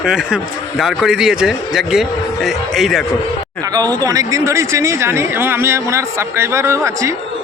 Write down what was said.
দাঁড় করিয়ে দিয়েছে। যাকে এই দেখো, কাকাবাবুকে অনেক দিন ধরেই চিনি, জানি, এবং আমি ওনার সাবস্ক্রাইবারও আছি।